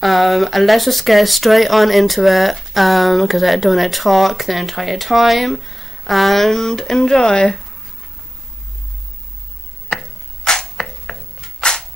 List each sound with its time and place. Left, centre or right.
0.0 s speech: centre
10.4 s arrow: centre